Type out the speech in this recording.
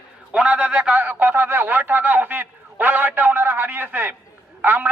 ওনাদের যে কথা যে ওই থাকা উচিত, ওই ওইটা ওনারা হারিয়েছে। আমরা।